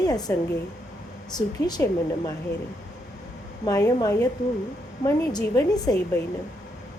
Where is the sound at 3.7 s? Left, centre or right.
Centre.